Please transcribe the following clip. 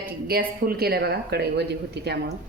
Gas फुल केलाय बघा, कढई वली होती त्यामुळं.